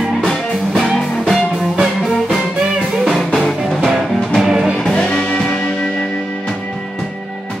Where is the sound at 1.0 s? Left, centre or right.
Left.